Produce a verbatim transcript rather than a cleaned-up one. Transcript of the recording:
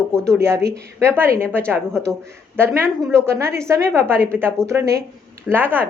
લોકો દોડી આવી વેપારીને બચાવ્યો હતો. દરમિયાન હુમલો કરનાર ઇસમે વેપારી પિતા પુત્રને લાગ આવી.